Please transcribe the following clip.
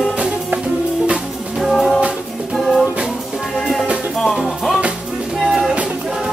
Uh-huh.